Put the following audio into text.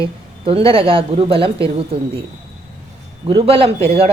తొందరగా గురుబలం పెరుగుతుంది. గురుబలం పెరగడం.